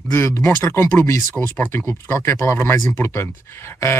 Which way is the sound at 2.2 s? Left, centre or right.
Left.